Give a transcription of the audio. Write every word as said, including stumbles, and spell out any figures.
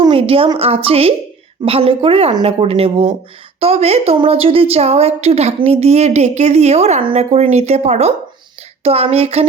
Medium আঁচেই ভালো করে রান্না করে নেব। তবে তোমরা যদি চাও একটু ঢাকনি দিয়ে ঢেকে দিয়েও রান্না করে নিতে পারো। তো আমি এখানে।